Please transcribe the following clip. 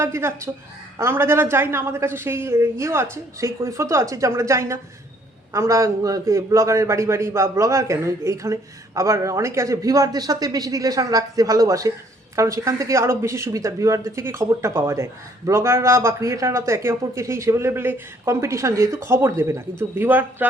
লাগছে যাচ্ছ। আর আমরা যারা যাই না, আমাদের কাছে সেই ইয়েও আছে, সেই কৈফতও আছে যে আমরা যাই না। আমরা ব্লগারের বাড়ি বাড়ি বা ব্লগার কেন, এইখানে আবার অনেকে আছে ভিউয়ারদের সাথে বেশি রিলেশন রাখতে ভালোবাসে, কারণ সেখান থেকে আরও বেশি সুবিধা, ভিউয়ারদের থেকে খবরটা পাওয়া যায়। ব্লগাররা বা ক্রিয়েটাররা তো একে অপরকে সেই লেভেলে কম্পিটিশান যেহেতু খবর দেবে না, কিন্তু ভিউয়াররা।